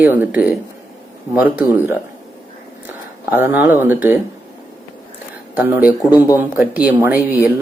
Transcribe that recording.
வந்துட்டு மறுத்து விடுகிறார். அதனால் வந்துட்டு தன்னுடைய குடும்பம், கட்டிய மனைவி.